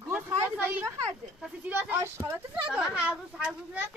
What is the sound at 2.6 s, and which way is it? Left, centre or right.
Speech, centre.